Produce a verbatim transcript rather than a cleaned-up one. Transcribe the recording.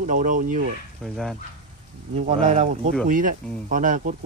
Đầu đâu nhiêu rồi. Thời gian. Nhưng con đây là một cốt quý đấy. Ừ. Con đây là cốt.